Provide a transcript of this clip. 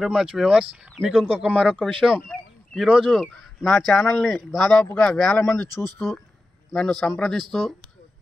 Very much viewers. మీకు మరొక విషయం, ఈరోజు నా ఛానల్ని దాదాపుగా వేల మంది చూస్తూ నన్ను సంప్రదిస్తూ.